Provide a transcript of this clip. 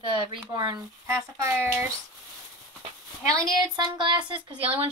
The Reborn pacifiers. Hallie needed sunglasses because the only one